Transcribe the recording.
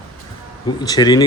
Bu içeriğini.